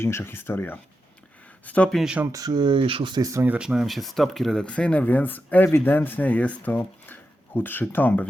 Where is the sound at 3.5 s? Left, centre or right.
Centre.